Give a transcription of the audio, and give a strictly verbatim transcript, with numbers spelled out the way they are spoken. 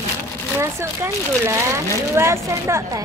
Masukkan gula dua sendok teh.